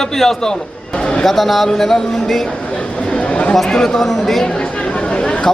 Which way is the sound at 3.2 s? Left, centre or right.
Left.